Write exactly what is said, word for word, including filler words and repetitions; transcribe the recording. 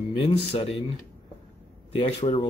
Min setting, the actuator will